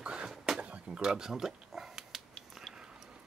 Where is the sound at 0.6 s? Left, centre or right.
Right; by 2.2 s centre.